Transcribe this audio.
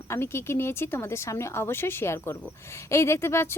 আমি কি কি নিয়েছি তোমাদের সামনে অবশ্যই শেয়ার করব। এই দেখতে পাচ্ছ।